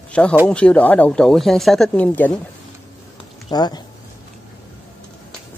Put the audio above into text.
Sở hữu siêu đỏ đầu trụ nha, sáng thích nghiêm chỉnh. Đó.